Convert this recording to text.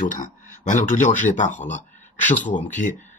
摊。完了，这料汁也拌好了，吃时候我们可以。